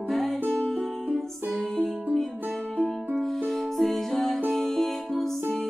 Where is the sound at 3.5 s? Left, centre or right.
Centre.